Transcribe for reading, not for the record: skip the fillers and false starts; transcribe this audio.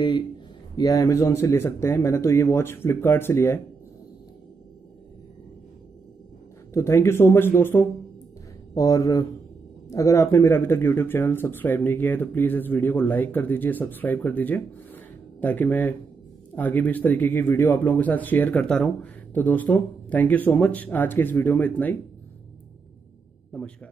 या अमेज़ोन से ले सकते हैं। मैंने तो ये वॉच फ्लिपकार्ट से लिया है। तो thank you so much दोस्तों। और अगर आपने मेरा अभी तक YouTube channel subscribe नहीं किया है तो प्लीज़ इस वीडियो को लाइक कर दीजिए, सब्सक्राइब कर दीजिए, ताकि मैं आगे भी इस तरीके की वीडियो आप लोगों के साथ शेयर करता रहूं। तो दोस्तों thank you so much. आज के इस वीडियो में इतना ही। नमस्कार।